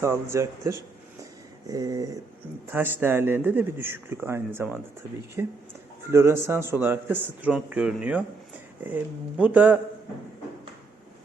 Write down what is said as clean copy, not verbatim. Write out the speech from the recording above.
Sağlayacaktır. Taş değerlerinde de bir düşüklük aynı zamanda tabii ki. Floresans olarak da strong görünüyor. Bu da.